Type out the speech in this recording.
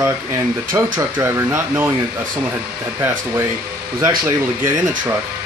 And the tow truck driver, not knowing that someone had passed away, was actually able to get in the truck.